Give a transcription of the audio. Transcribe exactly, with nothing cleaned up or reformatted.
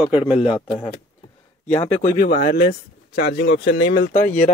Socket मिल जाता है। यहाँ पे कोई भी wireless charging option नहीं मिलता। ये रहा।